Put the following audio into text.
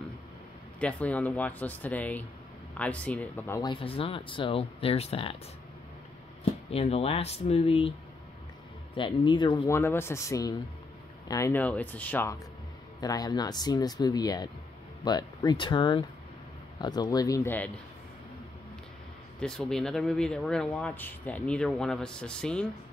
Definitely on the watch list today. I've seen it, but my wife has not, so there's that. And the last movie that neither one of us has seen, and I know it's a shock that I have not seen this movie yet, but Return of the Living Dead. This will be another movie that we're going to watch that neither one of us has seen.